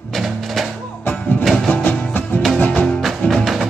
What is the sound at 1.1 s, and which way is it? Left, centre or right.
Music, left.